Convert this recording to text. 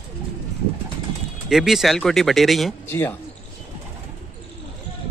ये भी सियालकोटी बटेरे ही हैं? जी हाँ।